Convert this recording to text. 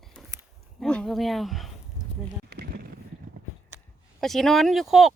ไม่เอาก็ไม่เอา ก็สีนอนอยู่โคก